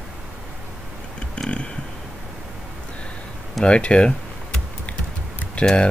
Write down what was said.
Right here.